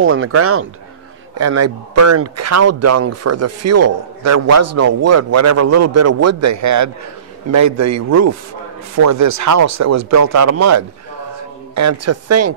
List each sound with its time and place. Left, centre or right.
0.0 s speech: right